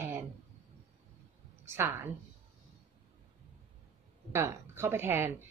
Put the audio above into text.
น สาร เข้าไปแทน